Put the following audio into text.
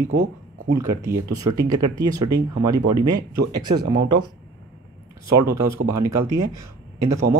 को कूल करती है। तो स्वेटिंग क्या करती है? स्वेटिंग हमारी बॉडी में जो excess amount of salt होता है उसको बाहर निकालती है in the form.